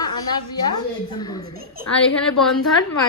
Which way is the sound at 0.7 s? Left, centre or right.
Centre.